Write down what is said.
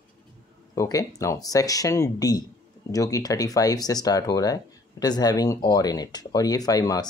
Okay, now section D जो कि 35 से स्टार्ट हो रहा है, it is having or in it और ये 5 मार्क्स।